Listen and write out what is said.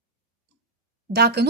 Dacă nu